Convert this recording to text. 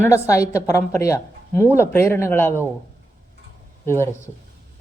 ಕನ್ನಡ ಸಾಹಿತ್ಯ ಪರಂಪರೆಯ ಮೂಲ ಪ್ರೇರಣೆಗಳ್ಯಾವುವು? ವಿವರಿಸಿ.